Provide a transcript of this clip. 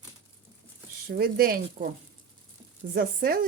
Швиденько заселимо.